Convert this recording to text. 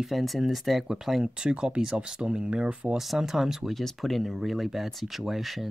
Defense in this deck, we're playing 2 copies of Storming Mirror Force. Sometimes we're just put in a really bad situation.